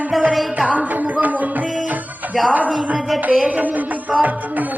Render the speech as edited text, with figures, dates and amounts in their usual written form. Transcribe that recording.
வந்தவரை தாங்கும் முகம் ஒன்று, ஜாதி மத பேதமின்றி பார்க்கும்.